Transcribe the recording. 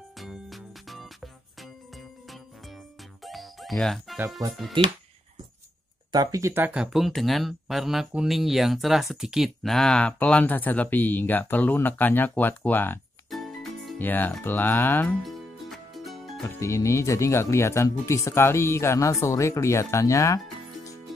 Ya, kita buat putih, tapi kita gabung dengan warna kuning yang cerah sedikit. Nah, pelan saja tapi nggak perlu nekannya kuat-kuat. Ya, pelan seperti ini, jadi nggak kelihatan putih sekali karena sore kelihatannya.